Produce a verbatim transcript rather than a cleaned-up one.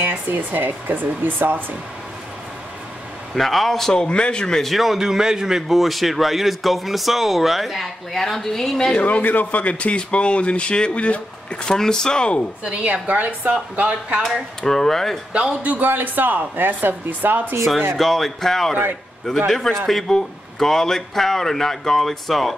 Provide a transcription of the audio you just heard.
Nasty as heck because it'd be salty. Now also measurements. You don't do measurement bullshit, right? You just go from the soul, right? Exactly. I don't do any measurements. Yeah, we don't get no fucking teaspoons and shit. We just nope. from the soul. So then you have garlic salt, garlic powder. All right. Don't do garlic salt. That stuff be salty. So it's garlic powder. Garlic, There's a difference, powder. People. Garlic powder, not garlic salt.